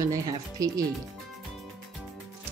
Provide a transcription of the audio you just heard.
When they have PE.